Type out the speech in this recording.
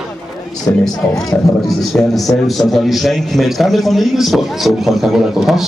Ist demnächst auch Teilhaber dieses Pferdes selbst und Ronny Schrenk mit Kante von Regensburg, gezogen von Carola Kokos.